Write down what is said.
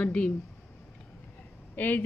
ডিম। এই।